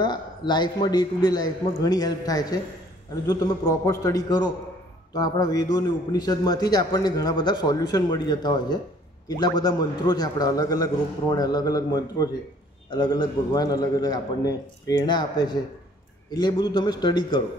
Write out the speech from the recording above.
લાઈફમાં, day to day લાઈફમાં ઘણી હેલ્પ થાય છે. અને જો તમે પ્રોપર સ્ટડી કરો તો આપણા વેદો અને ઉપનિષદમાંથી જ આપણને ઘણા બધા સોલ્યુશન મળી જતા હોય છે. કેટલા બધા મંત્રો છે, આપણા અલગ અલગ રોગ પ્રમાણે અલગ અલગ મંત્રો છે, અલગ અલગ ભગવાન અલગ અલગ આપણને પ્રેરણા આપે છે. એટલે એ બધું તમે સ્ટડી કરો.